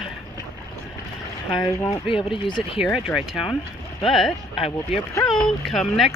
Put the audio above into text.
I won't be able to use it here at Drytown, but I will be a pro come next.